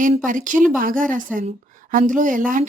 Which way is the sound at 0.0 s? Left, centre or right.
Right.